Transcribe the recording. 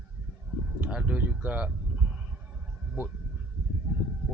Ada juga bot.